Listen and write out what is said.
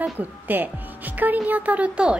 くって、光に当たると。